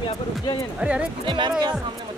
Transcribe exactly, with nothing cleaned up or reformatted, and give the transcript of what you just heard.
यहाँ पर रुक जाइए ना। अरे अरे किधर मैम के सामने।